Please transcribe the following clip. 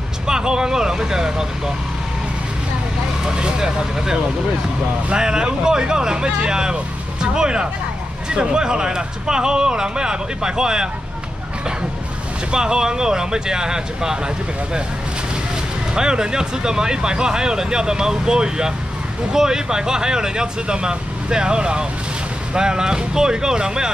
100块，敢阁有人欲食来头前多？这头前啊，这。来啊来，吴郭鱼阁有人欲食的无？一尾啦，这两尾予来啦，100块阁有人欲爱无？100块啊！100块阁有人欲食的哈，100来这边啊这。还有人要吃的吗？100块还有人要的吗？吴郭鱼啊，吴郭鱼100块还有人要吃的吗？这也好啦吼。来啊来，吴郭鱼阁有人欲爱。